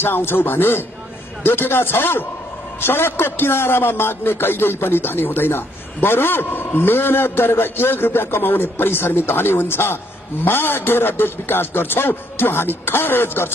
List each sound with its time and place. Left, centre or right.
0.0 s a man's voice: left